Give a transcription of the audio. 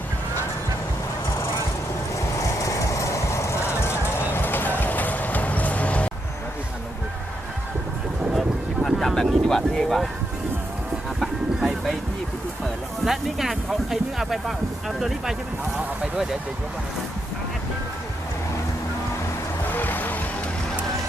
แล้วพี่พันธุ์ลองดู พี่พันธุ์จับแบบนี้ดีกว่าเท่กว่า อ่ะไปที่พิธีเปิดเลย และนี่ไงของไอ้นี่เอาไปเปล่าเอาตัวนี้ไปใช่ไหม เอาไปด้วยเดี๋ยวยกไป เอาแอด